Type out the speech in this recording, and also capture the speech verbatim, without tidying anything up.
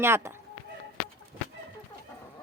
Нята.